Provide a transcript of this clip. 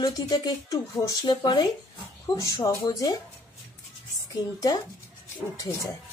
লতিটাকে একটু ঘষলে পরেই খুব সহজে স্কিনটা উঠে যায়।